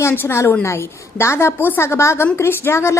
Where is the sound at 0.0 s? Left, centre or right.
Left.